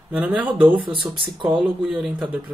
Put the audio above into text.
Meu nome é Rodolfo, eu sou psicólogo e orientador